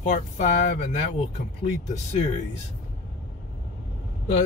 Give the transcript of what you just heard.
Part 5, and that will complete the series. So